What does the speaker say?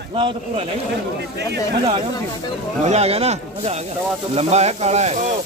लाओ तो पूरा ले, मजा आ गया। मजा आ गया ना? मजा आ गया। लंबा है, काला है।